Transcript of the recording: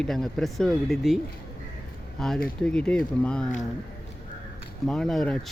பிரசவ விடுதி அதை தூக்கிட்டு இப்போ மாநகராட்சி.